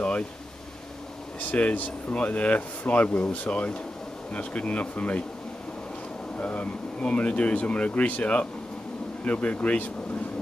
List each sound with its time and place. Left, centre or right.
1.5 s speech: left
6.3 s speech: left